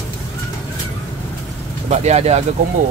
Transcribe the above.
Sebab dia ada harga combo.